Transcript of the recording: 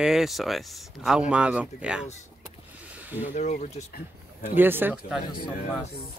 Eso es, ahumado, ya. ¿Y ese? Los tallos son más.